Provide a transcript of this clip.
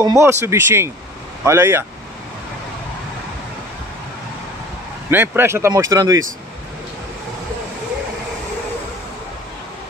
Moço, bichinho. Olha aí, ó. Nem presta tá mostrando isso.